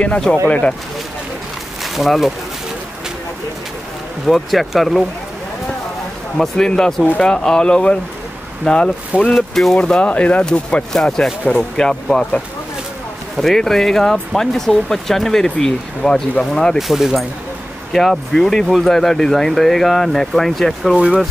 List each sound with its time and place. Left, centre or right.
0.5 s speech: left
1.8 s speech: centre
4.3 s speech: centre
6.3 s speech: centre
9.3 s speech: centre
9.8 s speech: centre
13.4 s speech: centre
16.7 s speech: centre